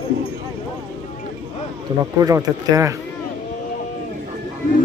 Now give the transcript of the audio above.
Tụi nó cứ rồi thật thế.